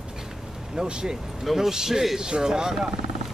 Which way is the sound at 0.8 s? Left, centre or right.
Right.